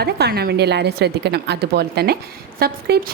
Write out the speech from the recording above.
കാണാൻ വേണ്ടി എല്ലാവരും ശ്രദ്ധിക്കണം. അതുപോലെ തന്നെ സബ്സ്ക്രൈബ്.